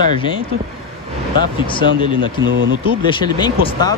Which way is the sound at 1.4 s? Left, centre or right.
Centre.